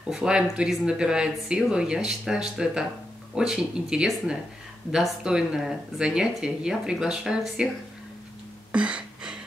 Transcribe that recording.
Офлайн туризм набирает силу. Я считаю, что это очень интересное, достойное занятие. Я приглашаю всех.